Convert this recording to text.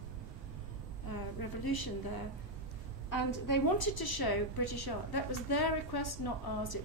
Revolution there. And they wanted to show British art. That was their request, not ours. It